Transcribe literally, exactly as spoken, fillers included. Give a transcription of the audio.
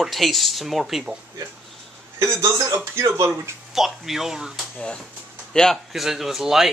Taste to more people. Yeah. And it doesn't have peanut butter, which fucked me over. Yeah. Yeah, because it was light.